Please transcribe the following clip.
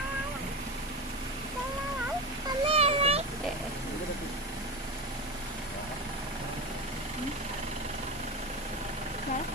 ไหน